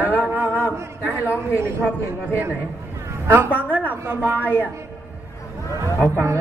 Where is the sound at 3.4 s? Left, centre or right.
Left.